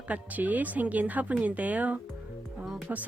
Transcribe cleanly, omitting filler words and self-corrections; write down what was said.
같이 생긴 화분인데요. 벌써